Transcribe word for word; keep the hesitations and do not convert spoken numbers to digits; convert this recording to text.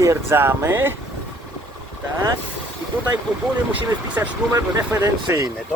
Potwierdzamy. Tak. I tutaj u góry musimy wpisać numer referencyjny. To